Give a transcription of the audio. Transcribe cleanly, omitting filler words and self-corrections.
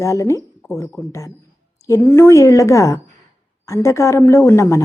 కోరుకుంటాను. ఎన్నో ఏళ్లుగా అంధకారంలో ఉన్న మన.